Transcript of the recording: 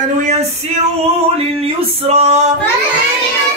فنيسره لليسرى.